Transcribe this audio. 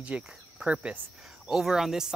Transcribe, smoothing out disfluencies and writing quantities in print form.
Purpose. Over on this